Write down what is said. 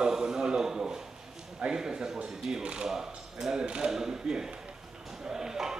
Loco, no loco. Hay que pensar positivo, pa. Es la verdad, lo que pienso.